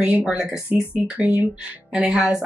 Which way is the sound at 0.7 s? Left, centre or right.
Right.